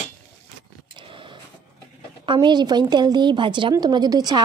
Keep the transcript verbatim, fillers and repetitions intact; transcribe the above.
আমি রিফাইন তেল দিয়েই ভাজলাম, তোমরা যদি চাও।